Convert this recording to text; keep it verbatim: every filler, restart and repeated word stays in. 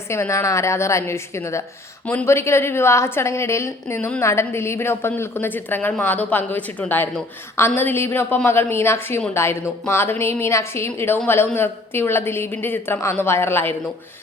എന്നാണ് ആരാധകർ അന്വേഷിക്കുന്നത്. മുൻപൊരിക്കൽ ഒരു വിവാഹ ചടങ്ങിനിടയിൽ നിന്നും നടൻ ദിലീപിനൊപ്പം നിൽക്കുന്ന ചിത്രങ്ങൾ മാധവ് പങ്കുവച്ചിട്ടുണ്ടായിരുന്നു. അന്ന് ദിലീപിനൊപ്പം മകൾ മീനാക്ഷിയും ഉണ്ടായിരുന്നു. മാധവിനെയും മീനാക്ഷിയെയും ഇടവും വലവും നിർത്തിയുള്ള ദിലീപിന്റെ ചിത്രം അന്ന് വൈറലായിരുന്നു.